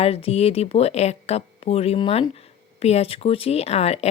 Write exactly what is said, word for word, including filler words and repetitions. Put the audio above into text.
আর দিয়ে দিব এক কাপ পরিমাণ পেঁয়াজ কুচি আর।